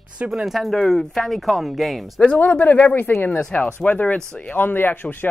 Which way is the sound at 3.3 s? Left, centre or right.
Left.